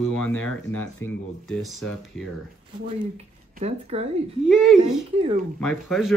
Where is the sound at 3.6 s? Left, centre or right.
Centre.